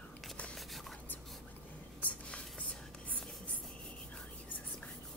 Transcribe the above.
We're going to roll with it. So this is the user's manual.